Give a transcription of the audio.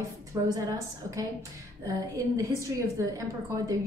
throws at us, okay? In the history of the Emperor card, there